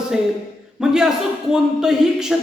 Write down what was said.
असेल, म्हणजे असं कोणतंही क्षेत्र.